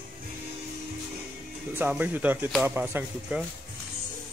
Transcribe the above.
Untuk samping sudah kita pasang juga.